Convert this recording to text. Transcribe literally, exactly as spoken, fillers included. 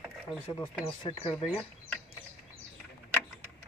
अब इसे दोस्तों यहाँ सेट कर देंगे।